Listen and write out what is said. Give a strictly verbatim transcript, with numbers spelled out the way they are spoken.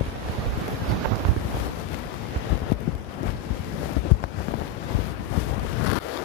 (no speech)